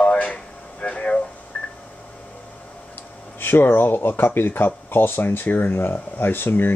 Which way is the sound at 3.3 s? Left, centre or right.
Left.